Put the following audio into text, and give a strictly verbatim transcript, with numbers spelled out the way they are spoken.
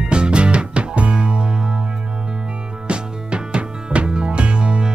(no speech)